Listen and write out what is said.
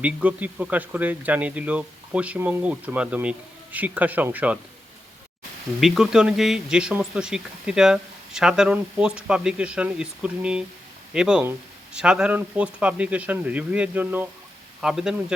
বিজ্ঞপ্তি প্রকাশ করে জানিয়ে দিল পশ্চিমবঙ্গ উচ্চ মাধ্যমিক শিক্ষা সংসদ। বিজ্ঞপ্তি অনুযায়ী যে সমস্ত শিক্ষার্থীরা সাধারণ post publication scrutiny এবং সাধারণ পোস্ট পাবলিকেশন রিভিউয়ের জন্য আবেদন।